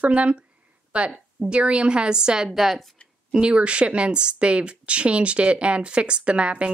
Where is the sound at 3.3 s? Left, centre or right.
Centre.